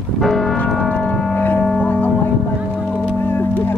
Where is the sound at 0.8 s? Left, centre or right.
Left.